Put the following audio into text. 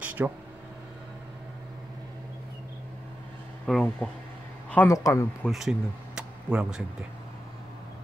그런 거 한옥 가면 볼 수 있는 모양새인데.